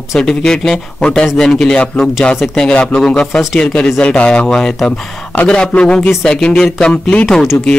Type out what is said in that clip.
Certificate लें और test देने के लिए आप लोग जा सकते हैं अगर आप लोगों का फर्स्ट ईयर का रिजल्ट आया हुआ है तब। अगर आप लोगों की second year complete हो चुकी।